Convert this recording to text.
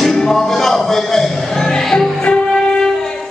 Long enough, amen.